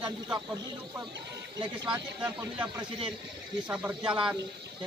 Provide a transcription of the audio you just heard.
Dan juga pemilu legislatif dan pemilihan presiden bisa berjalan.